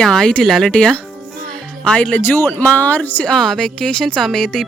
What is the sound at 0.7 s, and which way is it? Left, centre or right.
Speech, centre.